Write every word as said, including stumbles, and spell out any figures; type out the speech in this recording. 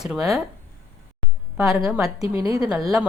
வச்சுருவேன். பாருங்கள், மத்தி மீன் இது நல்லா.